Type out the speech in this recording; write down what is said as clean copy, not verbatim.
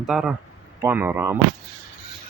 Алькантара, панорама.